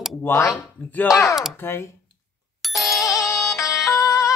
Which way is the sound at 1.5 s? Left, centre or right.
Left.